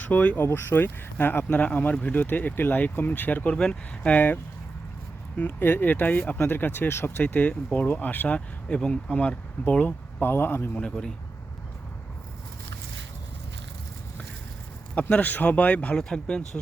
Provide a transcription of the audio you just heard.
অবশ্যই আপনারা আমার ভিডিওতে একটি like, comment, share করবেন। এটাই আপনাদের কাছে সবচাইতে বড় আশা এবং আমার বড় পাওয়া আমি মনে করি। আপনারা সবাই ভালো থাকবেন।